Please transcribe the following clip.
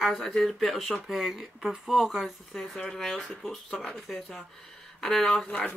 As I did a bit of shopping before going to the theatre, and then I also bought some stuff at the theatre. And then after that I